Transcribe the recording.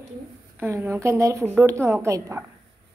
നമുക്ക് എന്തായാലും ഫുഡ് കൊടുത്ത് നോക്കാം ഇപ്പം.